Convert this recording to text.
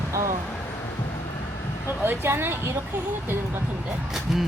어. 그럼 의자는 이렇게 해도 되는 것 같은데?